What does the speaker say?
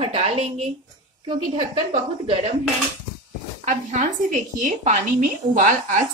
हटा लेंगे क्योंकि ढक्कन बहुत गर्म है। अब ध्यान से देखिए, पानी में उबाल आ